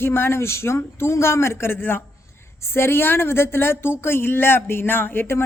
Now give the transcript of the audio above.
முக்கியமான விஷயம் தூங்காமல் இருக்கிறது தான். சரியான விதத்தில் தூக்கம் இல்லை அப்படின்னா 8 மணி.